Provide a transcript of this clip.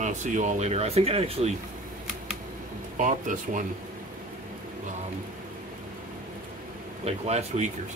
I'll see you all later. I think I actually bought this one like last week or